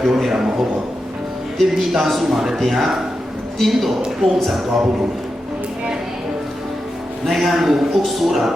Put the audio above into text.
ပြောနေတာမဟုတ်ပါဘူး။သင်မိသားစုမှာလည်းသင်ကအသင်းတော်ပုံစံသွားဖို့လိုတယ်။နိုင်ငံကိုအုပ်စိုးတာ။